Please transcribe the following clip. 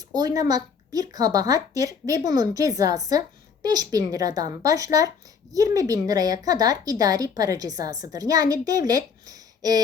Oynamak bir kabahattir ve bunun cezası 5.000 liradan başlar, 20.000 liraya kadar idari para cezasıdır. Yani devlet